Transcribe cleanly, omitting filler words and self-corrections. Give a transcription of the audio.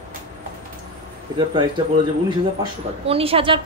এটার প্রাইসটা পড়ে যাবে 19,500 টাকা। 19,500।